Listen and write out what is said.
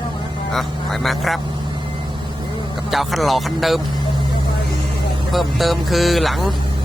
อ่ะถอยมาครับ กับเจ้าคันหล่อคันเดิม เพิ่มเติมคือหลัง